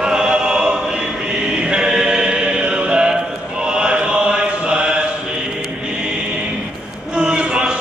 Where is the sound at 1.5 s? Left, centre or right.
Centre.